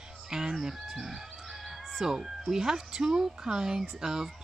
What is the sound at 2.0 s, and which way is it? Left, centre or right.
Speech, centre.